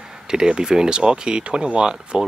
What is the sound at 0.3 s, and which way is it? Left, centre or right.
Speech, right.